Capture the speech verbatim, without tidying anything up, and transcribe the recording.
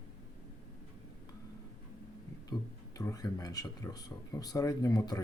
Тут трохи менше трьохсот. Ну, в середньому.